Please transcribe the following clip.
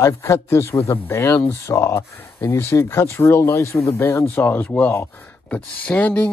I've cut this with a bandsaw, and you see it cuts real nice with a bandsaw as well. But sanding